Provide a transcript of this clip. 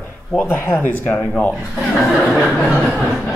What the hell is going on?